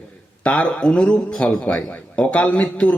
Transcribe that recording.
তার অনুরূপ ফল পায়। অকাল মৃত্যুর।